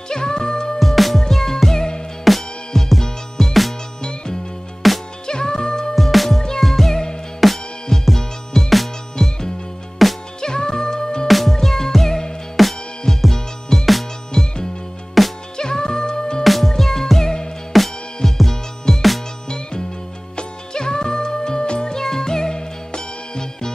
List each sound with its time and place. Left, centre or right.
0.1 s music: centre
0.7 s music: centre
4.8 s music: centre
5.2 s music: centre
5.9 s music: centre
10.4 s music: centre
11.2 s music: centre
15.2 s music: centre
15.5 s music: centre
16.4 s music: centre
19.5 s music: centre